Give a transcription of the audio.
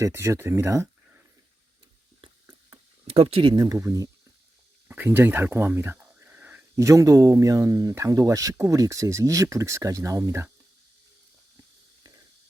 드셔도 됩니다. 껍질 있는 부분이 굉장히 달콤합니다. 이 정도면 당도가 19브릭스에서 20브릭스까지 나옵니다.